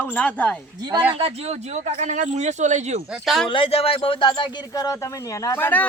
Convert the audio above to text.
આવું ના થાય. જીવા નંગા જીવો જીવો કાકા નંગા મુએ સોલાઈ જેવું. સોલાઈ જવાય, બહુ દાદાગીરી કરો તમે નેના હતા ને.